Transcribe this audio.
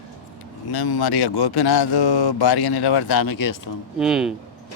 మేము మరి ఇక గోపీనాథ్ భారీగా నిలబడితే ఆమెకే ఇస్తాం.